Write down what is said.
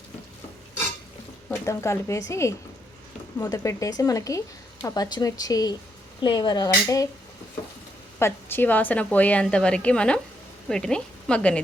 మొత్తం కలిపేసి మూత పెట్టేసి మనకి ఆ పచ్చిమిర్చి ఫ్లేవర్ అంటే పచ్చి వాసన పోయేంత వరకు మనం వీటిని మగ్గనిద్దాం.